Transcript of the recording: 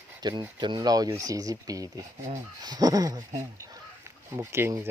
จนเราอยู่ 40 ปีติ บ่เก่ง